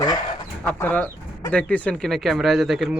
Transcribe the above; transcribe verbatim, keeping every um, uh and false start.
আপনারা দেখতেছেন কিনা ক্যামেরায়, যে দেখেন।